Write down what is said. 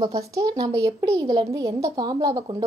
first நம்ம எப்படி இதிலேருந்து எந்த ஃபார்முலாவை கொண்டு